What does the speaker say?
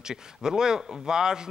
Znači, vrlo je važno.